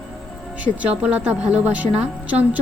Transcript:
সে চপলতা ভালোবাসে না, চঞ্চল।